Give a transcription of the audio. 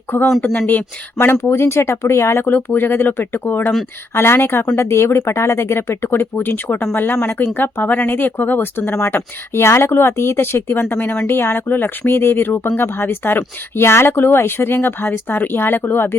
ఎక్కువగా ఉంటుందండి. మనం పూజించేటప్పుడు యాలకులు పూజ గదిలో పెట్టుకోవడం, అలానే కాకుండా దేవుడి పటాల దగ్గర పెట్టుకొని పూజించుకోవటం వల్ల మనకు ఇంకా పవర్ అనేది ఎక్కువగా వస్తుందన్నమాట. యాలకులు అతీత శక్తివంతమైనవండి. యాలకులు లక్ష్మీదేవి రూపంగా భావిస్తారు. యాలకులు ఐశ్వర్యంగా భావిస్తారు. యాలకులు.